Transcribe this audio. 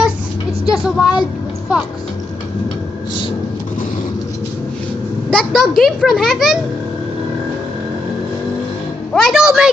It's just a wild fox. That dog came from heaven? Right, oh my